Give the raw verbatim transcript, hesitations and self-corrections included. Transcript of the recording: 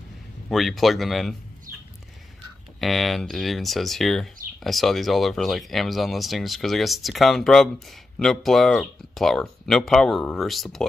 where you plug them in. And it even says here, I saw these all over like Amazon listings because I guess it's a common problem. No plow, plower, no power, reverse the plug.